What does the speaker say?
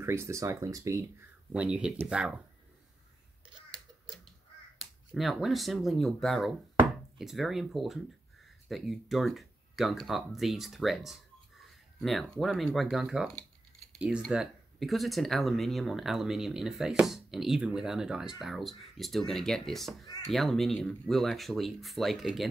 Increase the cycling speed when you hit your barrel. Now, when assembling your barrel, it's very important that you don't gunk up these threads. Now, what I mean by gunk up is that because it's an aluminium on aluminium interface, and even with anodized barrels, you're still going to get this, the aluminium will actually flake against.